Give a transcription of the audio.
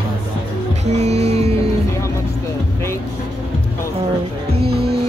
P O E.